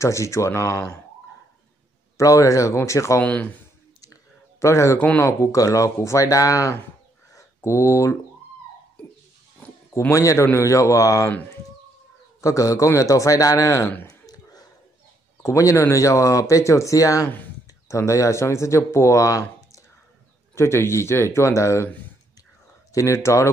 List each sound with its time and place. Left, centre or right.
0.0 s speech: left
2.1 s speech: left
3.2 s speech: centre
4.0 s a sound: left
4.9 s speech: left
5.2 s speech: left
9.9 s speech: left
12.4 s speech: left
14.2 s a sound: left
15.4 s speech: left
20.5 s speech: left
22.9 s speech: left